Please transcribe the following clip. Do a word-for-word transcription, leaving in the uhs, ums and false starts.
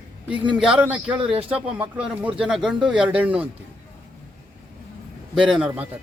ಈಗ ನಿಮ್ಗೆ ಯಾರನ್ನ ಕೇಳಿದ್ರೆ ಎಷ್ಟಪ್ಪ ಮಕ್ಕಳು ಅಂದರೆ ಮೂರು ಜನ ಗಂಡು, ಎರಡು ಹೆಣ್ಣು ಅಂತೀವಿ. ಬೇರೆ ಏನಾರು ಮಾತಾಡಿ.